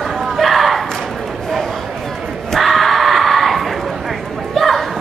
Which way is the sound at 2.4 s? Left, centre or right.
Centre.